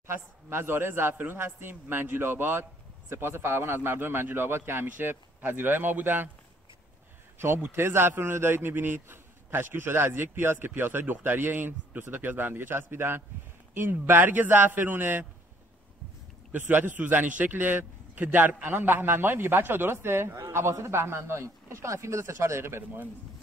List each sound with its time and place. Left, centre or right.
0.0 s a man's voice: right
7.3 s a man's voice: right
16.5 s a man's voice: right